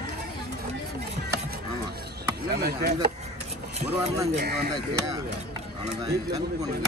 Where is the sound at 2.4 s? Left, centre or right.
Right.